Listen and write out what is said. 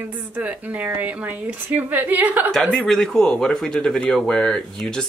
Needs to narrate my YouTube video. That'd be really cool. What if we did a video where you just